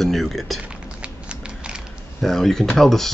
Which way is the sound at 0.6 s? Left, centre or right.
Centre.